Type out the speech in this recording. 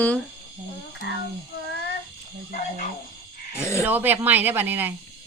จิโร่แบบใหม่ได้บัดนี้เลย